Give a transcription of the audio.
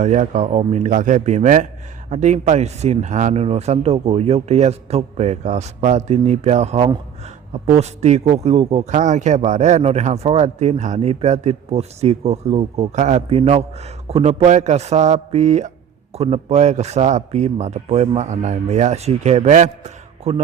ရကအောင်မြင်လာခဲ့ပေမဲ့ အသင်းပိုင်ရှင်ဟာ နူနိုဆန်တိုကို ရုတ်တရက်ထုတ်ပယ်ကာ စပါးအသင်းနည်းပြဟောင်း ပိုစတီကိုဂလူကို ခန့်အပ်ခဲ့ပါတယ်။ Nottingham Forest အသင်းဟာ နည်းပြသစ် ပိုစတီကိုဂလူကို ခန့်အပ်ပြီးနောက် ခုနစ်ပွဲကစားအပြီးမှာ တစ်ပွဲမှအနိုင်မရရှိခဲ့ဘဲ ခုန